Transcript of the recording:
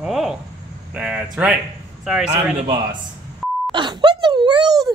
Oh. That's right. Sorry, I'm the boss. What in the world?